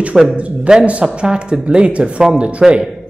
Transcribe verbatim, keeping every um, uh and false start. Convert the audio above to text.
Which were then subtracted later from the tray.